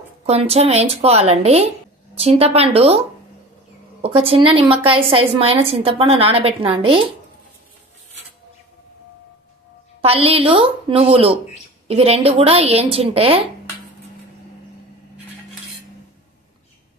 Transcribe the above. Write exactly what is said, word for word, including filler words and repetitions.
కొంచెం వేయించుకోవాలండి. చింతపండు ఒక చిన్న నిమ్మకాయ సైజు మైన చింతపండు నానబెట్టినా అండి. పల్లీలు, నువ్వులు ఇవి రెండు కూడా వేయించింటే.